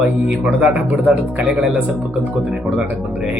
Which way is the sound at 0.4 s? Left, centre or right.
Right.